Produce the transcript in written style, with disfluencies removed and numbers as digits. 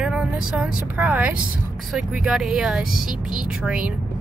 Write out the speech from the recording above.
And on this on surprise, looks like we got a CP train.